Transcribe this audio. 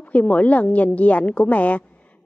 Khi mỗi lần nhìn di ảnh của mẹ.